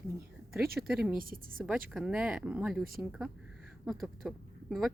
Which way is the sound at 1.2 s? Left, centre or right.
Right.